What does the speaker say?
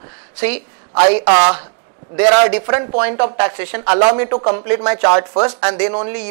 See, there are different point of taxation. Allow me to complete my chart first and then only